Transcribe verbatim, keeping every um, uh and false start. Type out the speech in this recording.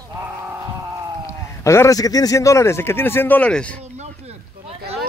Agarra ese que tiene cien dólares, el que tiene cien dólares.